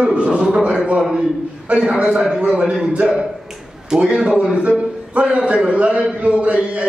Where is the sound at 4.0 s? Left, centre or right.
Right.